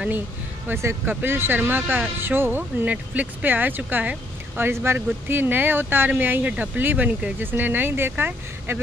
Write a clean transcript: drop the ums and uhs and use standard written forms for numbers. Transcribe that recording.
वैसे कपिल शर्मा का show Netflix पे आ चुका है और इस बार गुत्थी नए अवतार में आई है ढपली बनके। जिसने नहीं देखा है।